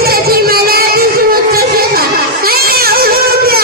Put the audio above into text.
ملابسه الكشخة. هيا.